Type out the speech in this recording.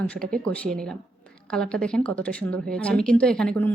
মাংসটাকে কষিয়ে নিলাম। কালারটা দেখেন কতটা সুন্দর হয়েছে। আমি কিন্তু এখানে কোনো